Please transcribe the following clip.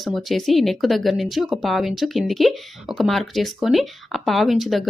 వచ్చేసి నెక్ దగ్గర నుంచి ఒక పావించు కిందికి ఒక మార్క్ చేసుకొని ఆ పావించు దగ్గర.